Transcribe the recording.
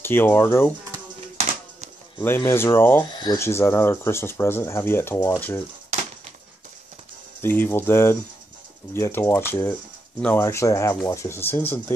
Key Largo. Les Miserables, which is another Christmas present. Have yet to watch it. The Evil Dead. Yet to watch it. No, actually, I have watched this. I've seen this in